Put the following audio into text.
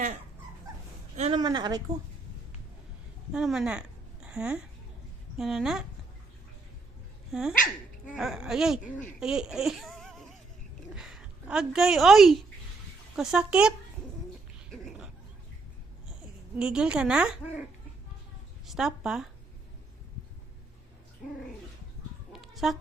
Ano man na, aray ko? Ano man na? Ha? Ano na? Ha? Ay, ay, ay, ay. Agay, oy! Kasakit! Gigil ka na? Stop pa. Sakit.